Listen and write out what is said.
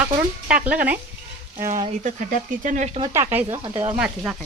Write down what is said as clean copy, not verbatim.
करून टाकलं का नाही, इथं खड्ड्यात किचन वेस्टमध्ये टाकायचं आणि त्याच्यावर माती झाकायची.